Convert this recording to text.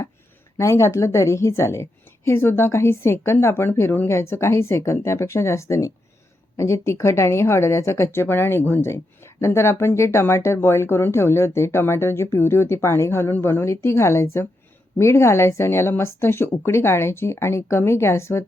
नाही घातलं तरीही चालेल. हे सुद्धा काही सेकंद आपण फिरवून घ्यायचं, काही सेकंद, त्यापेक्षा जास्त नाही, म्हणजे तिखट आणि हळद याचा कच्चेपणा निघून जाईल. नंतर आपण जे टमाटर बॉईल करून ठेवले होते, टमाटर जी प्युरी होती पाणी घालून बनवली ती घालायचं, मीठ घालायचं आणि याला मस्त अशी उकडी काढायची आणि कमी गॅसवर.